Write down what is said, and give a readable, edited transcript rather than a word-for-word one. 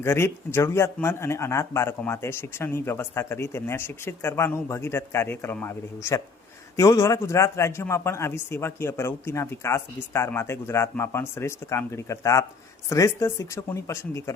ગરીબ, જરૂરિયાતમંદ અને અનાથ બાળકો માટે શિક્ષણની વ્યવસ્થા કરી તેમને શિક્ષિત કરવાનું ભગીરથ કાર્ય કરવામાં આવી રહ્યું છે. તેઓ દ્વારા ગુજરાત રાજ્યમાં પણ આવી સેવાકીય પ્રવૃત્તિના વિકાસ વિસ્તાર માટે ગુજરાતમાં પણ શ્રેષ્ઠ કામગીરી કરતા શ્રેષ્ઠ શિક્ષકોની પસંદગી.